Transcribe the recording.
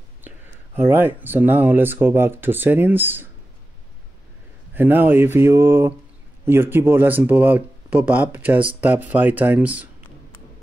Alright, so now let's go back to settings. And now if your keyboard doesn't pop up, just tap 5 times.